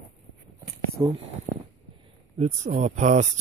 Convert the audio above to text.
So, it's our past.